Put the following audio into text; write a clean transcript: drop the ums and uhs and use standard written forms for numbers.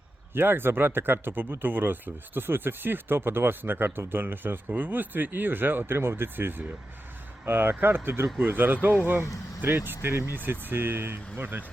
Як забрати карту побуту в Вроцлаві? Стосується всіх, хто подавався на карту в Дольношльонському воєводстві і вже отримав децизію. Карту друкую зараз довго, 3-4 місяці, можна.